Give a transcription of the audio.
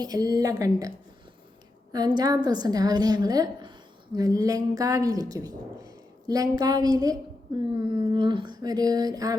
എല്ലാം കണ്ട്. അഞ്ചാം ദിവസം രാവിലെ ഞങ്ങൾ ലങ്കാവിയിലേക്ക് പോയി. ലങ്കാവിയിൽ ഒരു